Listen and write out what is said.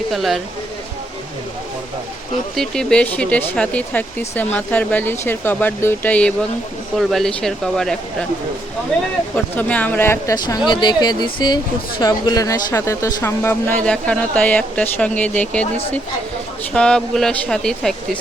Colour. প্রতিটি বেডশিটের সাথেই থাকতেছে মাথার বালিশের কভার দুইটা এবং কোল বালিশের কভার একটা। প্রথমে আমরা একটার সঙ্গে দেখে দিছি, সবগুলোর সাথে তো সম্ভব নয় দেখানো, তাই একটার সঙ্গে দেখে দিছি, সবগুলোর সাথেই থাকতেছে।